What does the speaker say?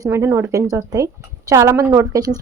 వెంటనే నోటిఫికేషన్స్ వస్తాయి. చాలామంది నోటిఫికేషన్స్.